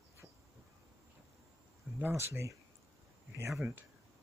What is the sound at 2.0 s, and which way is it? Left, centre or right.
Speech, right.